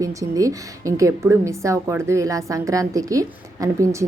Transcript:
అనిపించింది. ఇంకెప్పుడు మిస్ అవ్వకూడదు ఇలా సంక్రాంతికి అనిపించింది.